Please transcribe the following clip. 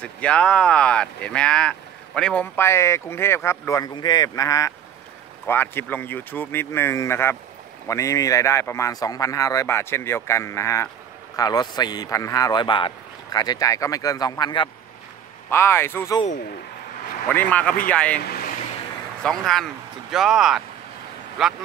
สุดยอด เห็นไหมฮะ วันนี้ผมไปกรุงเทพครับ ด่วนกรุงเทพนะฮะ ขออัดคลิปลง YouTube นิดนึงนะครับ วันนี้มีรายได้ประมาณ 2,500 บาทเช่นเดียวกันนะฮะ ค่ารถ 4,500 บาท ค่าใช้จ่ายก็ไม่เกิน 2,000 ครับ ไปสู้ๆ วันนี้มากับพี่ใหญ่ สองคัน สุดยอด รัก